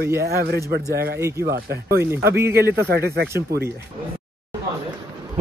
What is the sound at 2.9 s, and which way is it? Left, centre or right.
Speech, right.